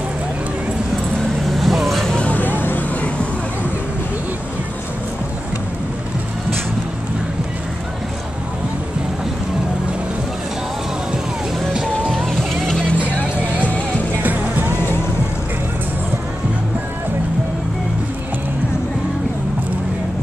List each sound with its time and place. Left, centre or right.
1.6 s vehicle: centre
2.3 s vehicle: left
12.1 s music: centre
14.2 s music: right